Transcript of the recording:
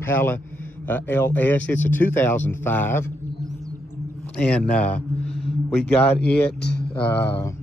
Impala LS. It's a 2005, and we got it.